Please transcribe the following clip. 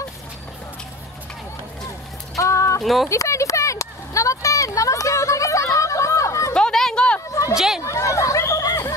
No. Defend, defend. Number 10, number 0, number 7. Go, Ben, go. Jane.